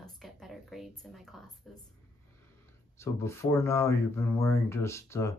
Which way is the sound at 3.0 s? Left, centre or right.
Centre.